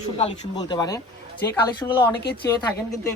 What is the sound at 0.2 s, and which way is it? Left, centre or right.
Speech, centre.